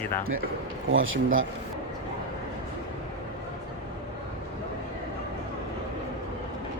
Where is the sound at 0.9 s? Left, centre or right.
Right.